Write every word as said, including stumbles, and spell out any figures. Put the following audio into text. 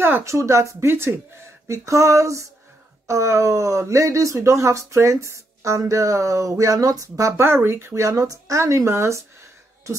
Through that beating, because uh, ladies, we don't have strength, and uh, we are not barbaric, we are not animals to.